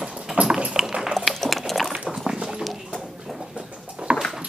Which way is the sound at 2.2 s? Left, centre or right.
Centre.